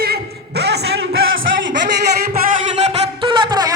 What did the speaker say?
దేశం కోసం బలి అయిపోయిన భక్తుల.